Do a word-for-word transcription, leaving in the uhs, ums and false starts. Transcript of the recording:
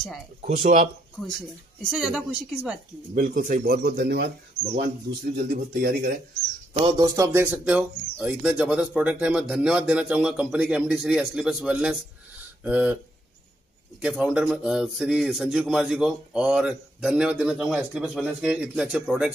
है। खुश हो आप? खुश है, इससे ज्यादा खुशी किस बात की? बिल्कुल सही, बहुत बहुत धन्यवाद। भगवान दूसरी जल्दी बहुत तैयारी करें। तो दोस्तों आप देख सकते हो इतने जबरदस्त प्रोडक्ट है। मैं धन्यवाद देना चाहूंगा कंपनी के एमडी श्री एस्क्लेपियस वेलनेस के फाउंडर श्री संजीव कुमार जी को, और धन्यवाद देना चाहूंगा एस्क्लेपियस वेलनेस के इतने अच्छे प्रोडक्ट।